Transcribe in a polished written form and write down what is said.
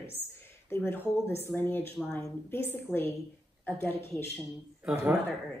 They would hold this lineage line, basically of dedication to Mother Earth.